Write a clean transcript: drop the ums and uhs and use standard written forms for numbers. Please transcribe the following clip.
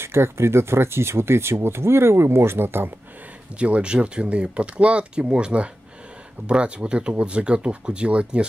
Как предотвратить вот эти вот вырывы? Можно там делать жертвенные подкладки, можно брать вот эту вот заготовку, делать несколько.